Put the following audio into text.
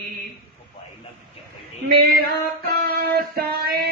मेरा कासाए।